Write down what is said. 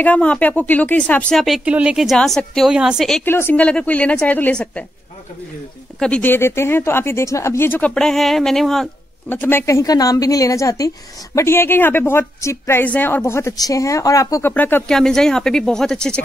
वहाँ पे आपको किलो के हिसाब से आप 1 किलो लेके जा सकते हो। यहाँ से 1 किलो सिंगल अगर कोई लेना चाहे तो ले सकता है, हाँ, कभी दे देते हैं। कभी दे देते हैं। तो आप ये देख लो। अब ये जो कपड़ा है, मैंने वहाँ, मतलब मैं कहीं का नाम भी नहीं लेना चाहती, बट ये है कि यहाँ पे बहुत चीप प्राइस है और बहुत अच्छे हैं। और आपको कपड़ा कब क्या मिल जाए, यहाँ पे भी बहुत अच्छे अच्छे।